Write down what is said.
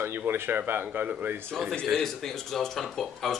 Something you want to share about and go, look what these. Do you know what I think it is? I think it was because I was trying to put. I was.